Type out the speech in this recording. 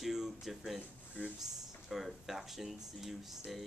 Two different groups or factions, you say.